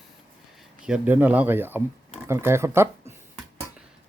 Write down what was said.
เขียดเดินนะเราก็อย่าเอากรรไกรเขาตัด